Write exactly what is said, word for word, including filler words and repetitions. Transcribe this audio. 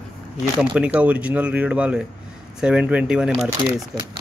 ये कंपनी का original read बाल है, seven twenty one M R P है इसका।